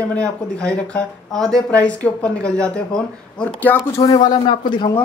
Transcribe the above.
मैंने आपको दिखाई रखा है, आधे प्राइस के ऊपर निकल जाते हैं फ़ोन। और क्या कुछ होने वाला है मैं आपको दिखाऊंगा।